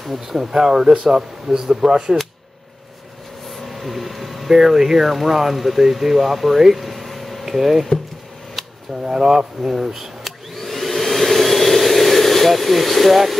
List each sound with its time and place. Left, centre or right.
0.0 s speech: centre
0.4 s speech: centre
3.4 s speech: centre
6.6 s air conditioning: centre
7.5 s speech: centre
9.0 s speech: centre
9.9 s vacuum cleaner: centre